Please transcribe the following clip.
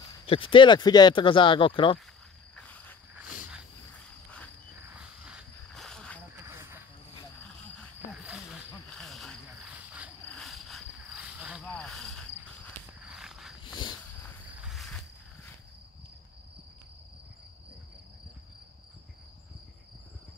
Csak tényleg figyeljetek az ágakra.